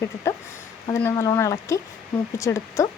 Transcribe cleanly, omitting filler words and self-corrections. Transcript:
ഇട്ടിട്ട് അതിനെ നല്ലോണം ഇളക്കി മൂപ്പിച്ചെടുത്ത്.